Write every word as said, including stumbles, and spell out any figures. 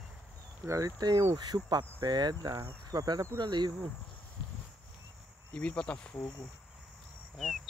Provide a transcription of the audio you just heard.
Por ali tem um chupa-pedra. Chupa-pedra por ali, viu? E Botafogo. É.